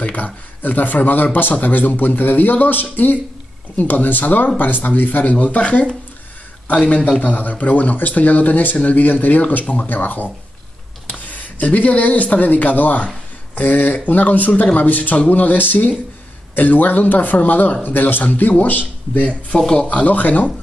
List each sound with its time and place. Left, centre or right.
0.0 s a man's voice: left
5.2 s speech: left
7.1 s a man's voice: left
19.6 s speech: centre
19.9 s a man's voice: left